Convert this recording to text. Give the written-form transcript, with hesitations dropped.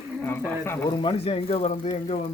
ஒரு மனுஷன் எங்கே பிறந்து எங்கே வந்து.